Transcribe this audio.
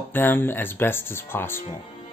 Help them as best as possible.